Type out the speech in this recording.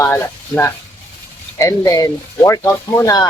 Balas na. And then, workout muna.